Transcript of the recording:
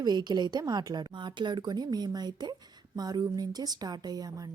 Vehicle అయితే మాట్లాడుకొని మేమైతే మా రూమ్ నుంచి స్టార్ట్ అయ్యామండి.